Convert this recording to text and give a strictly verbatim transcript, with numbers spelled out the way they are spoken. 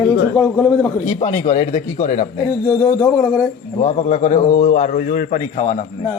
কি পানি করে এটাতে? কি করেন আপনি? ধোয়া পাগলা করে। ধোয়া পাগলা করে ও, আর ওই ওই পানি খাওয়ান আপনি? না।